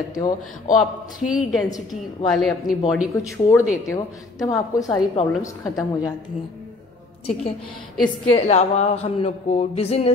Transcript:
हो और आप 3 डेंसिटी वाले अपनी बॉडी को छोड़ देते हो, तब आपको सारी प्रॉब्लम्स ख़त्म हो जाती हैं। ठीक है, इसके अलावा हम लोग को डिजीनेस।